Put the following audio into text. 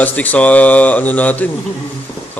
Plastic sa ano natin. Sa